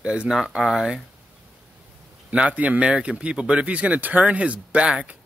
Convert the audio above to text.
That is not I, not the American people. But if he's going to turn his back